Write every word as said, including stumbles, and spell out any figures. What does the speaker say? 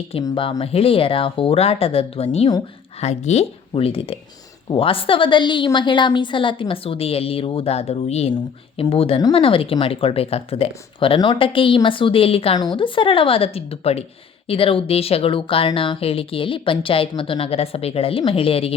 ಬೇಕೆಂಬ ಮಹಿಳೆಯರ ಹೋರಾಟದ ಧ್ವನಿಯು ಹಾಗೆಯೇ ಉಳಿದಿದೆ. ವಾಸ್ತವದಲ್ಲಿ ಈ ಮಹಿಳಾ ಮೀಸಲಾತಿ ಮಸೂದೆಯಲ್ಲಿ ಇರುವುದಾದರೂ ಏನು ಎಂಬುದನ್ನು ಮನವರಿಕೆ ಮಾಡಿಕೊಳ್ಬೇಕಾಗ್ತದೆ. ಹೊರನೋಟಕ್ಕೆ ಈ ಮಸೂದೆಯಲ್ಲಿ ಕಾಣುವುದು ಸರಳವಾದ ತಿದ್ದುಪಡಿ. ಇದರ ಉದ್ದೇಶಗಳು, ಕಾರಣ ಹೇಳಿಕೆಯಲ್ಲಿ ಪಂಚಾಯತ್ ಮತ್ತು ನಗರಸಭೆಗಳಲ್ಲಿ ಮಹಿಳೆಯರಿಗೆ.